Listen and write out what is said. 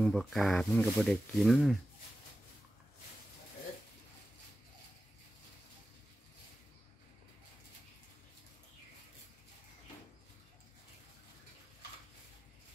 มึงบ่กล้า มึงก็บ่ได้กิน